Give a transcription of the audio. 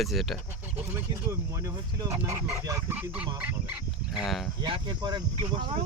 এটা। প্রথমে কিন্তু মনে হচ্ছিল না আছে, কিন্তু মাছ হবে। হ্যাঁ, একের পর এক দুটো বসে।